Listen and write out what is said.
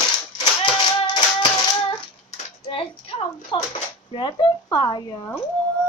Let's come Rapid fire.